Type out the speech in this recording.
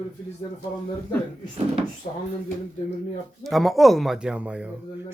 Filizleri falan verdiler. Yani üst sahanın diyelim demirini yaptılar. Ama olmadı ama ya. Merdivenler.